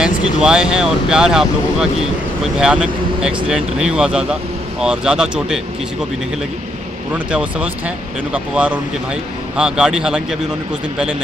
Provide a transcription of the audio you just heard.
Fans की दुआएं हैं और प्यार है आप लोगों का कि कोई भयानक एक्सीडेंट नहीं हुआ ज़्यादा और ज़्यादा चोटें किसी को भी नहीं लगी। पूर्णतः वो स्वस्थ हैं रेणुका पवार और उनके भाई। हाँ, गाड़ी हालांकि अभी उन्होंने कुछ दिन पहले।